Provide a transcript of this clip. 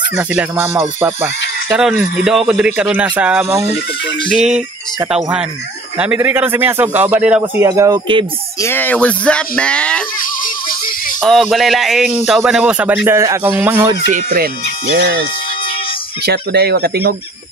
Na sila sa mama ug sa papa. Karon hiduo ko diri karon na sa among gi katawhan. Nami diri karon sa Miasog, kauban dira ko si Agaw Kibs. Yeah, what's up, man? Og walay laing kauban na mo sa banda akong manghod si Efren. Yes. Shot ko dai wa katingog.